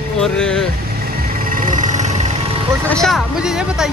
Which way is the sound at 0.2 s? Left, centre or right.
Centre.